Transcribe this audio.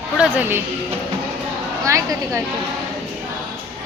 कुठं झाली? काय कधी काय ते.